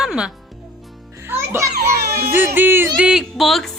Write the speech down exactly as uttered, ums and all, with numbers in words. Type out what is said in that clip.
Mı? Ba- Dizdik. Bak.